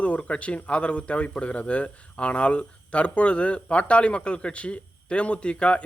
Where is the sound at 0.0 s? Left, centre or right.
Left.